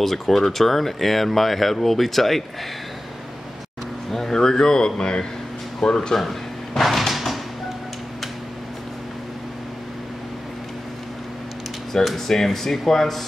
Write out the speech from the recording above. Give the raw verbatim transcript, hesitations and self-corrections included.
A quarter turn and my head will be tight. Now here we go with my quarter turn. Start the same sequence.